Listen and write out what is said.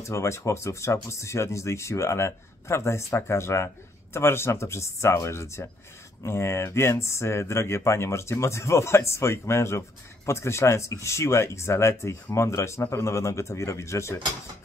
Motywować chłopców, trzeba po prostu się odnieść do ich siły, ale prawda jest taka, że towarzyszy nam to przez całe życie. Więc, drogie panie, możecie motywować swoich mężów, podkreślając ich siłę, ich zalety, ich mądrość. Na pewno będą gotowi robić rzeczy,